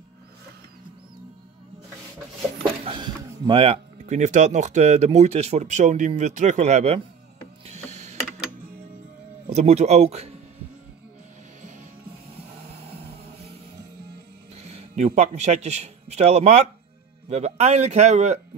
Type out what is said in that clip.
Maar ja, ik weet niet of dat nog de moeite is voor de persoon die hem weer terug wil hebben. Want dan moeten we ook nieuwe pakkingssetjes bestellen. Maar eindelijk hebben we